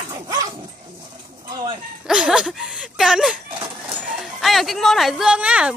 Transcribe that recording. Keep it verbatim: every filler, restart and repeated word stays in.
Cắn. Anh ở Kinh Môn Hải Dương á.